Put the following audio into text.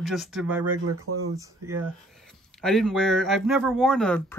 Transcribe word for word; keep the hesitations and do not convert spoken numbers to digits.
Just in my regular clothes, yeah. I didn't wear, I've never worn a